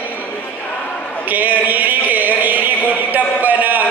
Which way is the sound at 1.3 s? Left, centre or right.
Right.